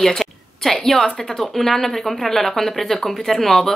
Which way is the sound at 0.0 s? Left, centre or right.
Centre.